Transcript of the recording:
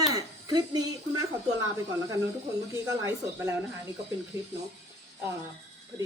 คลิปนี้คุณแม่ขอตัวลาไปก่อนแล้วกันเนาะทุกคนเมื่อกี้ก็ไลฟ์สดไปแล้วนะคะนี่ก็เป็นคลิปเนาะ พอดี